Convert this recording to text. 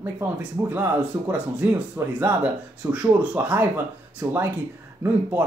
Como é que fala no Facebook lá? O seu coraçãozinho, sua risada, seu choro, sua raiva, seu like, não importa.